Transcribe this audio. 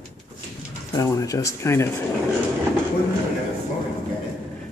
But I want to just kind of